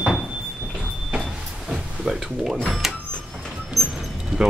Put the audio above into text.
Go back to one. Go